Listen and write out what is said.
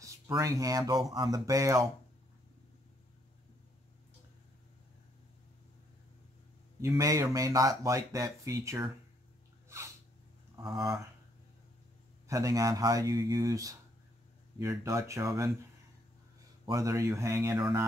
Spring handle on the bail. You may or may not like that feature, depending on how you use your Dutch oven, whether you hang it or not.